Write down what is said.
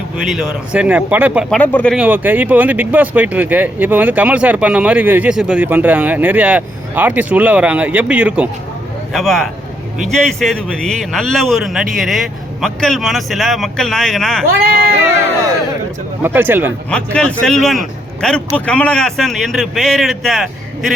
வெளியில் வரும். சரிண்ணே, படம் பொறுத்த வரைக்கும் ஓகே. இப்போ வந்து பிக் பாஸ் போயிட்டு இருக்கு. இப்போ வந்து கமல் சார் பண்ண மாதிரி விஜய் சேதுபதி பண்ணுறாங்க, நிறைய ஆர்டிஸ்ட் உள்ளே வராங்க, எப்படி இருக்கும்? ஏப்பா, விஜய் சேதுபதி நல்ல ஒரு நடிகர், மக்கள் மனசுல மக்கள் நாயகனா, மக்கள் செல்வன், மக்கள் செல்வன், கருப்பு கமலஹாசன் என்று பெயரெடுத்த திரு.